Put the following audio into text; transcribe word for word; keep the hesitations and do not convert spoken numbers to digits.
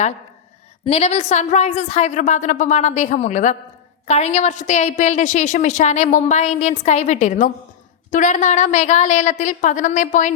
നിലവിൽ സൺറൈസേഴ്സ് ഹൈദരാബാദിനൊപ്പമാണ് അദ്ദേഹം ഉള്ളത്. കഴിഞ്ഞ വർഷത്തെ I P എല്ലിന് ശേഷം ഇഷാനെ മുംബൈ ഇന്ത്യൻസ് കൈവിട്ടിരുന്നു. തുടർന്നാണ് മെഗാലേലത്തിൽ പതിനൊന്ന് പോയിന്റ്.